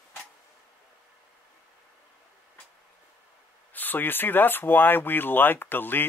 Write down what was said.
So you see, that's why we like the Lee